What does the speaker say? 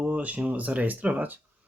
Się zarejestrować.